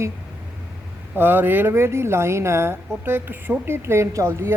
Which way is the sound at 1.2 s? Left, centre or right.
Right.